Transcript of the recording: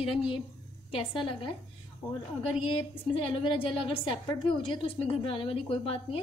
Serum ये कैसा लगा है। और अगर ये इसमें से aloe vera gel अगर सेपरेट भी हो जाए तो इसमें घबराने वाली कोई बात नहीं है।